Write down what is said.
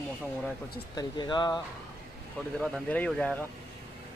मौसम हो रहा है कुछ इस तरीके का, थोड़ी देर बाद अंधेरा ही हो जाएगा।